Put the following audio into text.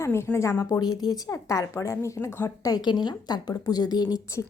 আমি এখানে জামা পরিয়ে দিয়েছি, আর তারপরে আমি এখানে ঘরটা এঁকে নিলাম, তারপরে পুজো দিয়ে নিচ্ছি।